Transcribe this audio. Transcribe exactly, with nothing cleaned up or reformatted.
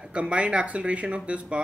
Combined acceleration of this bar.